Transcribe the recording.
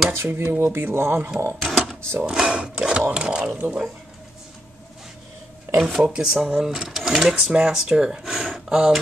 Next review will be Long Haul. So get Long Haul out of the way and focus on Mixmaster.